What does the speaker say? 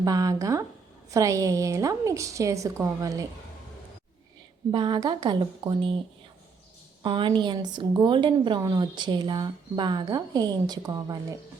బాగా ఫ్రై అయ్యేలా మిక్స్ చేసుకోవాలి. బాగా కలుపుకొని onions golden brown వచ్చేలా బాగా వేయించుకోవాలి.